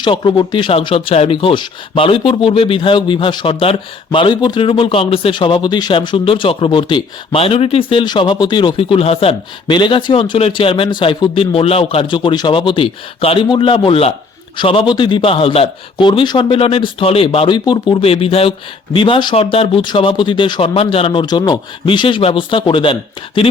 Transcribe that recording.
চক্রবর্তী, সাংসদ সায়নী ঘোষ, বারুইপুর পূর্বে বিধায়ক বিভাস সর্দার, বারুইপুর তৃণমূল কংগ্রেসের সভাপতি শ্যামসুন্দর চক্রবর্তী, মাইনরিটি সেল সভাপতি রফিকুল হাসান, বেলেগাছি অঞ্চলের চেয়ারম্যান সাইফুদ্দিন মোল্লা ও কার্যকরী সভাপতি কারিমুল্লাহ মোল্লা, সভাপতি দীপা হালদার। কর্মী সম্মেলনের স্থলে বারুইপুর পূর্বে বিধায়ক বিভাস সর্দার বুথ সভাপতিদের সম্মান জানানোর জন্য বিশেষ ব্যবস্থা করে দেন। তিনি।